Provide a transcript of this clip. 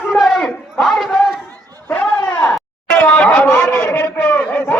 மாடு.